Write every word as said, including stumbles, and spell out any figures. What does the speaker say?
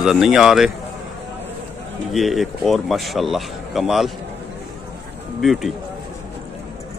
नज़र नहीं आ रहे। ये एक और माशाल्लाह कमाल ब्यूटी।